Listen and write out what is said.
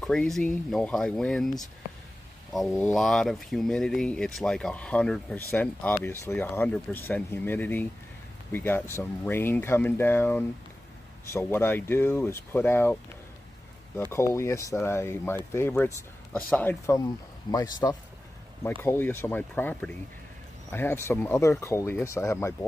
Crazy, no high winds, a lot of humidity. It's like 100%, obviously 100% humidity. We got some rain coming down. So what I do is put out the coleus that my favorites, aside from my stuff, my coleus on my property, I have some other coleus. I have my